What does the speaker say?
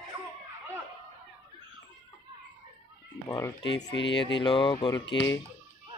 বলটি ফিরিয়ে দিল গোলকি।